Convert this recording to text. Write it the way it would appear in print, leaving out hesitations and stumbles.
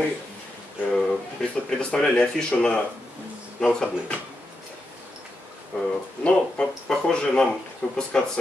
Мы предоставляли афишу на выходные. Но, похоже, нам выпускаться.